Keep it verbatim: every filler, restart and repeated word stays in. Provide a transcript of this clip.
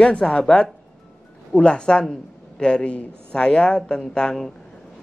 Sahabat, ulasan dari saya tentang